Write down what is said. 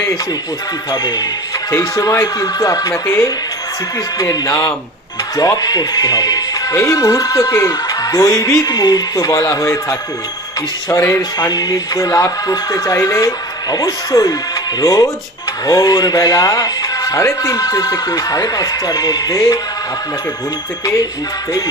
এসে উপস্থিত হবেন। সেই সময় কিন্তু আপনাকে শ্রীকৃষ্ণের নাম জপ করতে হবে। এই মুহূর্তকে দৈবিক মুহূর্ত বলা হয়ে থাকে। ঈশ্বরের সান্নিধ্য লাভ করতে চাইলে অবশ্যই রোজ ভোরবেলা 3:30 থেকে 5:30টার মধ্যে আপনাকে ঘুম থেকে উঠতেই।